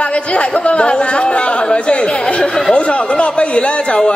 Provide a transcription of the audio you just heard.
嘅主題曲啊嘛，冇錯啦，係咪先？冇錯，咁我不如咧就。